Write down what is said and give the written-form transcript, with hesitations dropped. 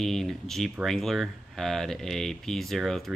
Jeep Wrangler had a P03.